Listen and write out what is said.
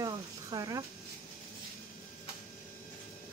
Хара.